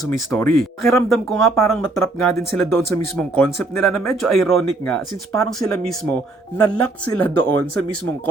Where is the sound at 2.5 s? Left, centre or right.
Centre.